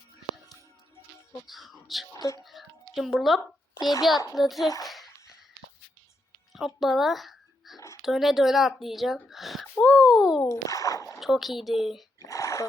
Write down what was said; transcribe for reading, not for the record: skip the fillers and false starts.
Hop, çıktık. Cumburlop diye bir atladık. Hoppala. Döne döne atlayacağım. Oo, çok iyiydi.